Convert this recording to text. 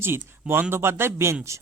Bandyopadhyay bench.